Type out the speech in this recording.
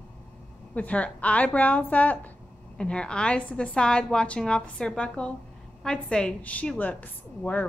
With her eyebrows up and her eyes to the side watching Officer Buckle, I'd say she looks worried.